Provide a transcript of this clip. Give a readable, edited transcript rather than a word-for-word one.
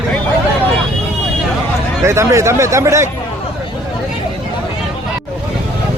டேய் தம்பி தம்பி தம்பி டேய்.